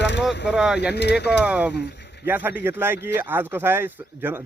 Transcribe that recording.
मित्रांनो, तर यांनी एक यासाठी घेतला आहे की आज कसं आहे.